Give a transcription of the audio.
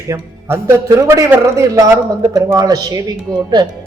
அந்த திருவடி வர்றது எல்லாரும் வந்து பெருமாளை சேவிங்கோன்னு.